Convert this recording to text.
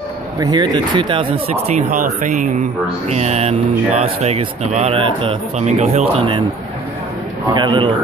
We're here at the 2016 Hall of Fame in Las Vegas, Nevada at the Flamingo Hilton, and we got a little